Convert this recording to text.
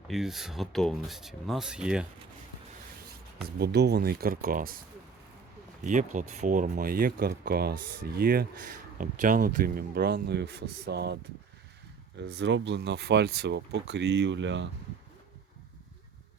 Із готовності. У нас є збудований каркас, є платформа, є каркас, є обтянутий мембраною фасад, зроблена фальцева покрівля.